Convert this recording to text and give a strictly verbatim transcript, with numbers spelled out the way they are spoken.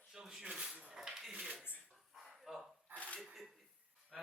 Çalışıyoruz. İyi. Al.